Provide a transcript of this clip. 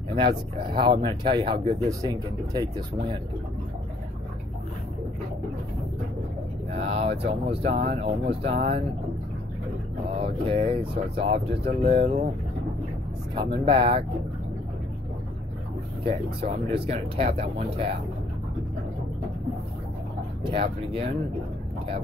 And that's how I'm going to tell you how good this thing can take this wind. Now it's almost on, almost on. Okay, so it's off just a little. It's coming back. Okay, so I'm just going to tap that one tap. Tap it again. Tap.